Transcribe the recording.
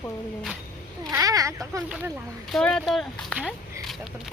হ্যাঁ, তখন পুরো লাভ। তোরা তোর, হ্যাঁ। তখন।